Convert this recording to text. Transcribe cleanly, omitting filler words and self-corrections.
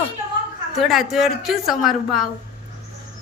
થોડા થોડ છું અમારું બાવ.